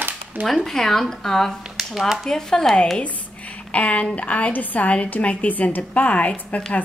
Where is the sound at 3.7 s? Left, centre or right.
Left.